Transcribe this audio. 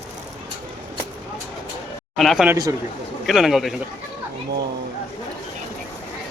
અને આખાના 250 રૂપિયા. કેટલા નંગ આવતા છે અંદર? આમાં.